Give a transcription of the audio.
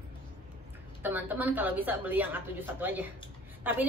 Teman-teman kalau bisa beli yang A71 aja. Tapi ini